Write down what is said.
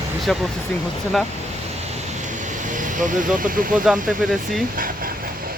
Visa processing হচ্ছে না। তবে যতটুকু জানতে পেরেছি,